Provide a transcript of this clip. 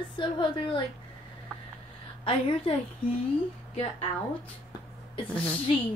Somehow they're like, I heard that he got out. It's a she.